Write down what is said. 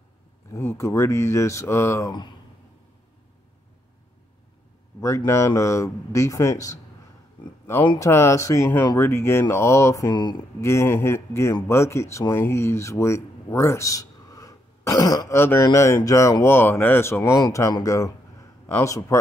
Who could really just break down the defense. The only time I seen him really getting off and getting buckets when he's with Russ. Other than that, and John Wall, that's a long time ago. I'm surprised.